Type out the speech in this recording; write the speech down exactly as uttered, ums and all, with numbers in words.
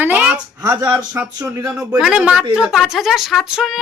মানে? পাঁচ হাজার সাতশো নিরানব্বই। মানে মাত্র পাঁচ হাজার সাতশো।